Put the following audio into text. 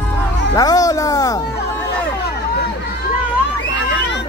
La ola.